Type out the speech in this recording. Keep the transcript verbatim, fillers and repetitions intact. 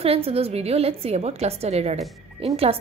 Friends, in this video, let's see about cluster data type. In cluster